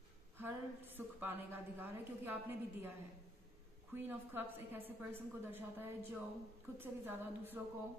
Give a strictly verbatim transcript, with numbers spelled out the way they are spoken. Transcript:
हर सुख पाने का अधिकार है, क्योंकि आपने भी दिया है। Queen of cups एक ऐसे पर्सन को दर्शाता है जो खुद से भी ज्यादा दूसरों को।